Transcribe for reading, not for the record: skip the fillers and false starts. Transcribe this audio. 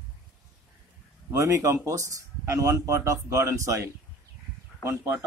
vermicompost and 1 part of garden soil. 1 part.